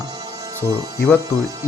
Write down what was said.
So ಇವತ್ತು.